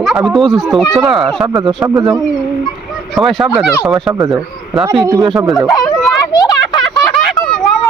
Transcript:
আমি তো অসুস্থ, বুঝছো না? সামনে যাও, সামনে যাও, সবাই সামনে যাও, সবাই সামনে যাও। রাফি, তুমিও সামনে যাও।